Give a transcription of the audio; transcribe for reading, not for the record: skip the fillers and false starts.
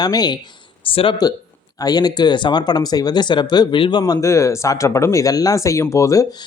எல்லாமே சிறப்பு. ஐயனுக்கு சமர்ப்பணம் செய்வது சிறப்பு. வில்வம் வந்து சாற்றப்படும். இதெல்லாம் செய்யும் போது